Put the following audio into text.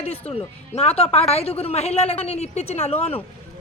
వేధిస్తుండు. నాతో పాటు 5 మహిళలకు నేను ఇప్పించిన లోను.